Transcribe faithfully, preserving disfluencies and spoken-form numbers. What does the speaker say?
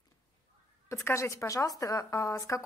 Подскажите, пожалуйста, с какой